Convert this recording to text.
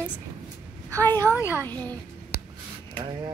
Hi, hi, hi, hi.